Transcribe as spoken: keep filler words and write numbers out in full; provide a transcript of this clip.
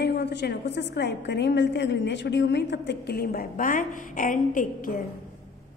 हो तो चैनल को सब्सक्राइब करें। मिलते हैं अगली नेक्स्ट वीडियो में, तब तक के लिए bye bye and take care.